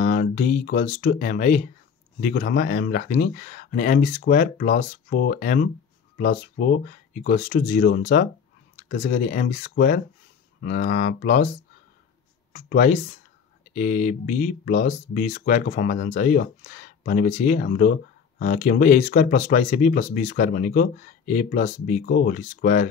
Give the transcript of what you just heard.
D equals to am है, डीको ठाउँमा M राखिदिने, अनि m square plus 4m plus 4 equals to 0 हुन्छ। त्यसै गरी m square plus twice ab plus b स्क्वायरको फर्ममा जान्छ है यो। भनेपछि हाम्रो के भन्नुभयो, a square plus twice ab plus b square भनेको ए प्लस बीको होल स्क्वायर।